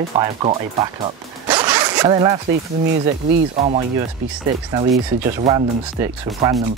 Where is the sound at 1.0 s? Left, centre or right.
Centre.